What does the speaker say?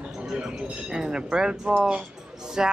And a bread bowl, salad.